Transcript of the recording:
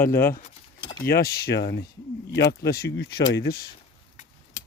Hala yaş yani. Yaklaşık 3 aydır.